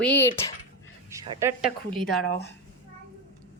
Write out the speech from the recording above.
Wait, শাটারটা খুলি, দাঁড়াও।